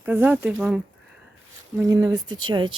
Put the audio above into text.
Казати вам, мені не вистачає.